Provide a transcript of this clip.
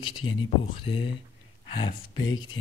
یعنی پخته، half baked.